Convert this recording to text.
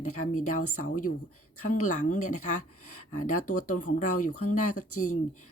นะคะมีดาวเสาร์อยู่ข้างหลังเนี่ยนะคะ ดาวตัวตนของเราอยู่ข้างหน้าก็จริง